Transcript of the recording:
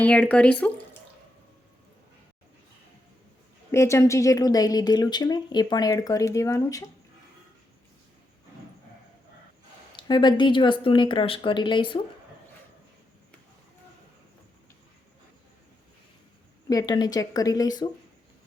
Add કરીશું. 2 ચમચી જેટલું દહીં લીધેલું છે મેં, એ પણ એડ કરી દેવાનું છે. હવે બધી જ વસ્તુને ક્રશ કરી લઈશું. બેટરને ચેક કરી લઈશું.